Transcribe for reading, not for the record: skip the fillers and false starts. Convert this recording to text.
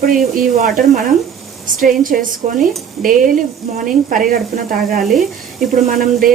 ఇప్పుడు ఈ వాటర్ మనం స్ట్రెయిన్ చేసుకొని డైలీ మార్నింగ్ పరిగడుపున తాగాలి. ఇప్పుడు మనం